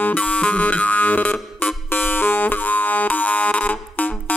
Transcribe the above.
(no speech)